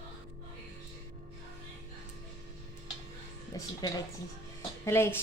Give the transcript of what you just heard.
अशी करायची. ह्याला एक.